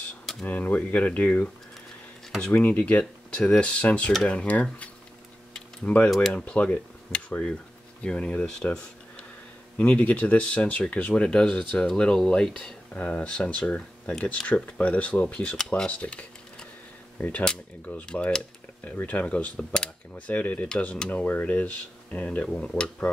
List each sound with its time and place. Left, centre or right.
0.5 s speech: left
2.5 s speech: left
6.0 s speech: centre
6.3 s speech: centre
9.8 s speech: left
15.9 s a sound: left
17.2 s speech: left
20.2 s speech: left